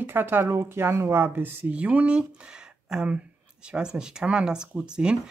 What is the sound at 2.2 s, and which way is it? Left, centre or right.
Speech, centre.